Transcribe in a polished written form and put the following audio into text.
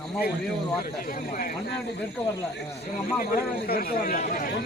அம்மா ஒரே ஒரு வார்த்தை, மண்ணாண்டி கேட்க வரல, எங்க அம்மா மழை வேண்டி கேட்க வரல.